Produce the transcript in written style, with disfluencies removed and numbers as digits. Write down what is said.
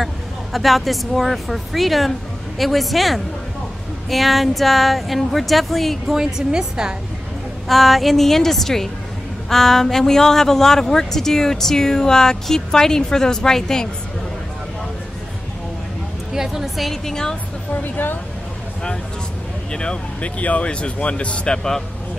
About this war for freedom, it was him. And we're definitely going to miss that in the industry. And we all have a lot of work to do to keep fighting for those right things. You guys want to say anything else before we go? Just, you know, Mickey always is one to step up.